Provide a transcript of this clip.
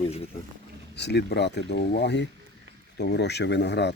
Визріта. Слід брати до уваги, хто вирощує виноград.